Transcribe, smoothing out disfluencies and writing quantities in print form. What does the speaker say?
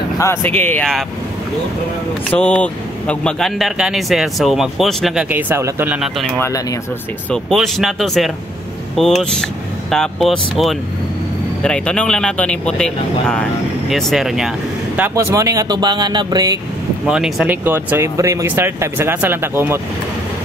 Ah, sige. So mag-andar ka ni sir, so mag-push lang ka kay isa, ulaton lang nato ni mawala niyang susi. So push na to sir. Push tapos on. Dira itunong lang nato ning puti. Ah, yes sir niya. Tapos morning atubangan na brake, morning sa likod. So every mag-start ta bisag asa lang ta kumot.